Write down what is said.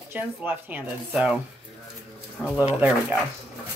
Jen's left-handed, so a little, there we go.